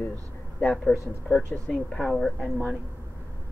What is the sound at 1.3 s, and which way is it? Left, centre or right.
Speech, left.